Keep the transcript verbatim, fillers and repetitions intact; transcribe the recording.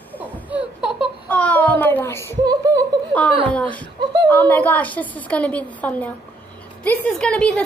Oh my gosh. Oh my gosh. Oh my gosh, this is gonna be the thumbnail. This is gonna be the